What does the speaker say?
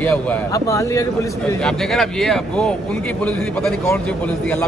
किया हुआ है। आप मान लिया कि पुलिस भी आप देखें ना, ये वो उनकी पुलिस थी, पता नहीं कौन सी पुलिस थी, अल्लाह।